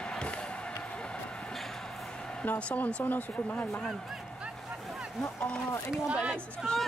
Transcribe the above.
No, someone else record my hand. No, oh, anyone but Alexis.